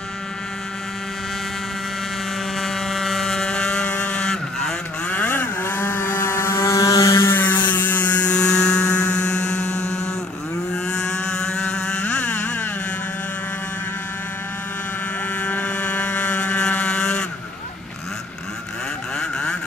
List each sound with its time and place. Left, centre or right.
2.6 s vehicle: centre
5.1 s vehicle: left
6.8 s a sound: left
7.2 s mains hum: left; by 9.9 s centre
10.7 s vehicle: centre
15.4 s vehicle: left